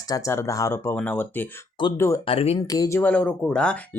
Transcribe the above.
ಭ್ರಷ್ಟಾಚಾರದ ಆರೋಪವನ್ನು ಹೊತ್ತಿ ಖುದ್ದು ಅರವಿಂದ್ ಕೇಜ್ರಿವಾಲ್ ಅವರು ಕೂಡ.